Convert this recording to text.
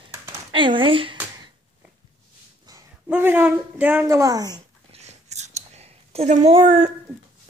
Anyway, moving on down the line to the more